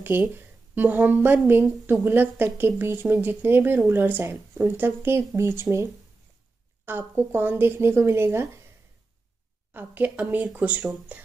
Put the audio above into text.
के मोहम्मद बिन तुगलक तक के बीच में जितने भी रूलर्स हैं उन सब के बीच में आपको कौन देखने को मिलेगा? आपके अमीर खुसरो।